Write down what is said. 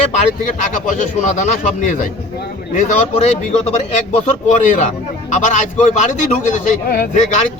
বাড়ি থেকে টাকা পয়সা সোনা দানা সব নিয়ে যায়। নিয়ে যাওয়ার পরে বিগত আবার এক বছর পরে এরা আবার আজকে ওই বাড়িতেই ঢুকেছে, সেই যে গাড়ি।